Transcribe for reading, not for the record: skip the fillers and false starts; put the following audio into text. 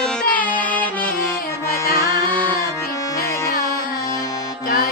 कृपेने मला विठ्ठला.